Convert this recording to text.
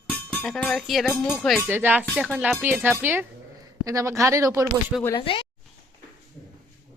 এখন আবার কি একটা মুখ হয়েছে যে আসছে এখন লাফিয়ে ঝাঁপিয়ে, আমার ঘাড়ের ওপর বসবে বলে।